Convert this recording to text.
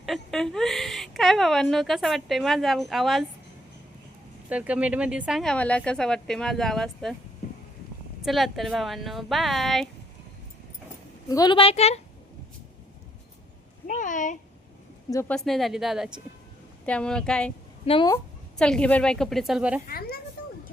काय भावांनो, कसा वाटतंय माझा आवाज? तर कमेंटमध्ये सांगा मला कसा वाटतंय माझा आवाज. तर चला तर भावांनो, बाय. गोलू, बाय कर, बाय. झोपच नाही झाली दादाची, त्यामुळं काय. नमो, चल घे बरं बाय कपडे, चल बरं.